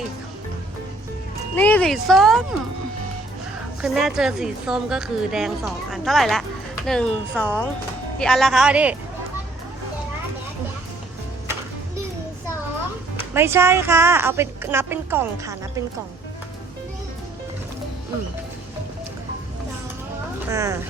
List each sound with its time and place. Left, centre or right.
1.5 s a woman's voice: centre
3.8 s a woman's voice: centre
13.3 s a woman's voice: centre
20.5 s a woman's voice: centre